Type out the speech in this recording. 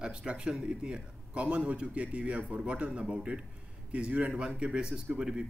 Abstraction इतनी common हो चुकी है कि we have forgotten about it कि 0 एंड 1 के बेसिस के ऊपर भी।